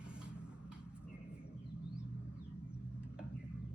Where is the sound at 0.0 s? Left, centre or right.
Centre.